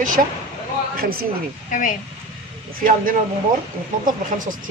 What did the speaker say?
ب 50 جنيه. تمام. وفي عندنا الممبار متنضف ب 65.